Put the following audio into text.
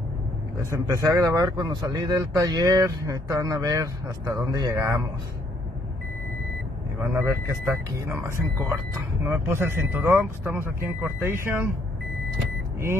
Les empecé a grabar cuando salí del taller. Ahorita van a ver hasta dónde llegamos. Y van a ver que está aquí nomás en corto. No me puse el cinturón, pues estamos aquí en Cortation. Y